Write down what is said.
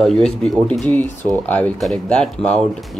USB OTG, so I will connect that. Mount